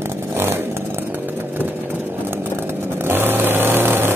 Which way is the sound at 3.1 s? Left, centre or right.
Right.